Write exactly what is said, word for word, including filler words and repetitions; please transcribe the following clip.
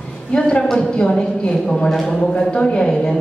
Y otra cuestión es que, como la convocatoria era en